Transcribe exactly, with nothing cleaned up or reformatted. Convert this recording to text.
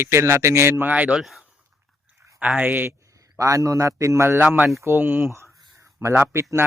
Title natin ngayon, mga idol, ay paano natin malaman kung malapit na.